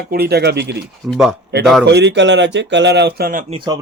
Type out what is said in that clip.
20 টাকা বিক্রি। বাহ, দারুণ। এটা খয়েরি কালার আছে, কালার অপশন আপনি সব।